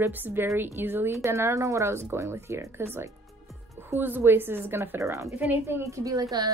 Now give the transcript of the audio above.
Rips very easily. And I don't know what I was going with here because like, whose waist is gonna fit around? If anything, it could be like a